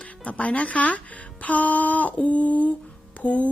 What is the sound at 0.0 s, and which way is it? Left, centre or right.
Speech, left.